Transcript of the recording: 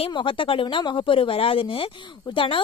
முகத்தை கழுவுனா முகப்பரு வராதுன்னு.